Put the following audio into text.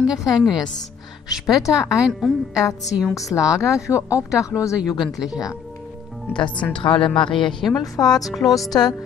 Gefängnis, später ein Umerziehungslager für obdachlose Jugendliche. Das zentrale Maria-Himmelfahrtskloster